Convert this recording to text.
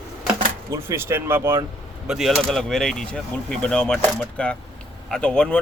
ગુલ્ફી સ્ટેન્ડમાં પણ બધી અલગ અલગ વેરાયટી છે. ગુલ્ફી બનાવવા માટે મટકા, આ તો 1 1.